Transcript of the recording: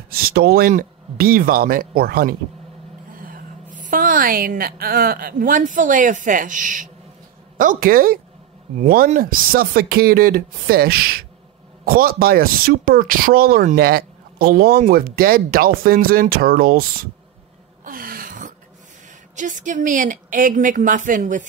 Stolen bee vomit or honey. Fine. One fillet of fish. Okay. One suffocated fish caught by a super trawler net along with dead dolphins and turtles. Just give me an Egg McMuffin with